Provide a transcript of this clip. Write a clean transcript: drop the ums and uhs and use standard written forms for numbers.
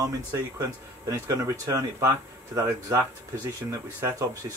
Homing sequence, then it's going to return it back to that exact position that we set, obviously.